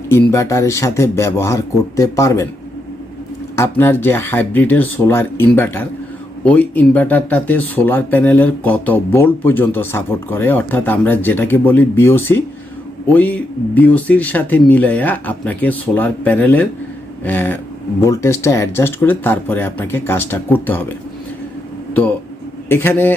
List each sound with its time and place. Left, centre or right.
0.1 s speech: centre
3.5 s speech: centre
22.7 s speech: centre